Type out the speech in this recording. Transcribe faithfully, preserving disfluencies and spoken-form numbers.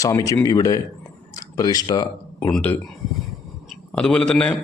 സ്വാമിക്കും ഇവിടെ പ്രതിഷ്ഠ ഉണ്ട്. അതുപോലെ തന്നെ.